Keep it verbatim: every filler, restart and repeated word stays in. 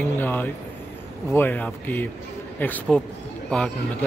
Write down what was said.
वो है आपकी एक्सपो पार्क, मतलब।